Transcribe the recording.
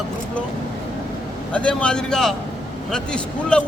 గ్రూప్లో. అదే మాదిరిగా ప్రతి స్కూల్లో.